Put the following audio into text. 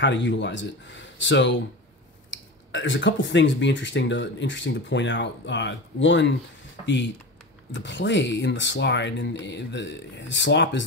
How to utilize it. So there's a couple things be interesting to point out. One, the play in the slide and the slop is.